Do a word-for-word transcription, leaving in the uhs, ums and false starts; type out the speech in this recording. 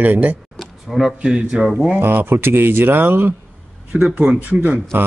달려있네. 전압 게이지하고 아, 볼트 게이지랑 휴대폰 충전. 아.